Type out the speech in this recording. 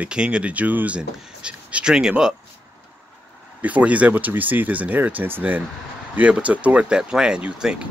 The king of the Jews and string him up before he's able to receive his inheritance, then you're able to thwart that plan, you think.